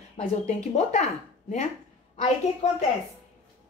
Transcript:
Mas eu tenho que botar, né? Aí o que que acontece?